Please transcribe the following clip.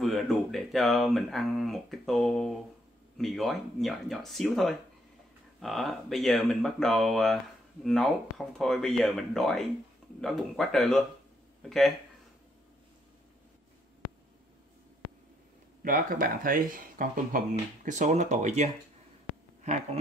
Vừa đủ để cho mình ăn một cái tô mì gói nhỏ nhỏ xíu thôi. Đó, bây giờ mình bắt đầu nấu, không thôi bây giờ mình đói bụng quá trời luôn. Ok. Đó, các bạn thấy con tôm hùm cái số nó tội chưa? Hai con.